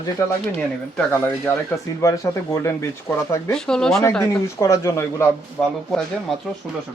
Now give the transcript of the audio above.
যেটা লাগবে নিয়ে নেবেন। একটা কালার, এই যে আরেকটা সিলভারের সাথে গোল্ডেন বেজ করা থাকবে। অনেকদিন ইউজ করার জন্য এগুলা ভালো প্রাইসে মাত্র 1600।